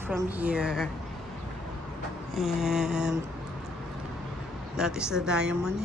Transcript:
From here. And that is the Diamond.